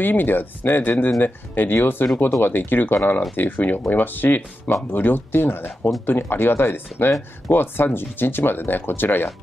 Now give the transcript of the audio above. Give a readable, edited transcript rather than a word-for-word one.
意味ではですね、全然ね、利用することができるかななんていうふうに思いますし、まあ無料っていうのはね、本当にありがたいですよね。5月31日までね、こちらやっ